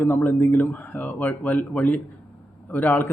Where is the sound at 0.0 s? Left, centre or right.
Left.